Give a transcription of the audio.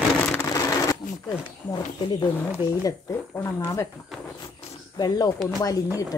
നമുക്ക് മുറത്തിൽ ഇതൊന്ന് വെയിലത്ത് ഉണങ്ങാൻ വെക്കണം. വെള്ളമൊക്കെ ഒന്ന് വലിഞ്ഞ് കിട്ടണം.